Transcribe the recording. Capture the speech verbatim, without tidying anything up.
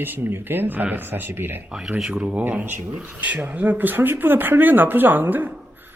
칠십육 엔, 사백사십일 엔. 아, 이런 식으로. 이런 식으로. 뭐 삼십 분에 팔백 엔 나쁘지 않은데?